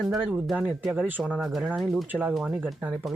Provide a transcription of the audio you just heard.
અંદર જ વૃદ્ધાની હત્યા કરી સોનાના ઘરેણાની લૂંટ ચલાવી હોવાની ઘટનાને પગલે.